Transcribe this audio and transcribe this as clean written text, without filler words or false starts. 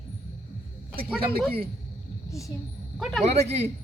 কি সামনে কি? বলাটা কি?